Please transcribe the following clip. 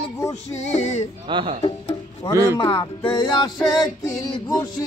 ঘুষি, ওরে মারতে আসে কিল ঘুষি।